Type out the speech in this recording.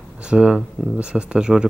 Visas tas, žodžiu,